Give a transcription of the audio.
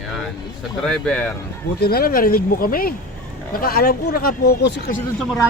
Yan, sa driver. Buti na lang narinig mo kami. Alam ko, nakapokus kasi dun sa marami.